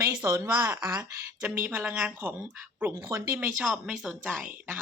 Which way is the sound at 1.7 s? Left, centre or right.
Right.